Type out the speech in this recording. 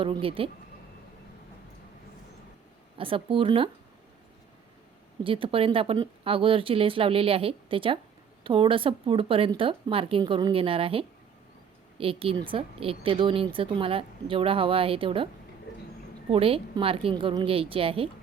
करून घेते. असं पूर्ण जिथपर्यंत आपण अगोदरची लेस लावलेली आहे त्याच्या थोडंसं पुढपर्यंत मार्किंग करून घेणार आहे. 1 इंच, 1 ते 2 इंच तुम्हाला जेवढा हवा आहे तेवढं पुढे मार्किंग करून घ्यायची आहे.